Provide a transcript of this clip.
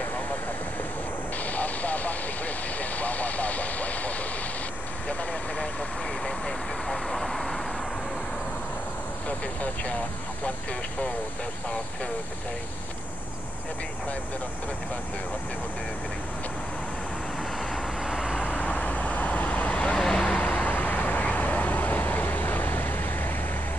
11,000. After passing clear descent 11,000, 142. Japan Air 783, maintain 2000. Tokyo departure 124.2, good day. AB 507 departure 1242, good day.